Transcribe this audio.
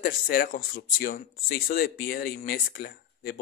Tercera construcción se hizo de piedra y mezcla de.